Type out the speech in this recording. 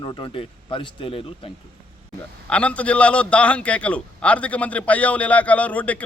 పరిస్థితి లేదు. Thank you. అనంత జిల్లాలో దాహం కేకలు. ఆర్థిక మంత్రి పయ్యావుల ఇలాకాలో రోడ్డెక్కిన.